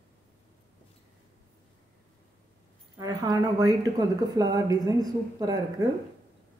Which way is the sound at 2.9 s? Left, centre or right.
Centre.